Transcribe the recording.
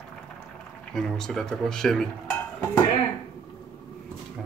You know, so that I go shelly. Yeah.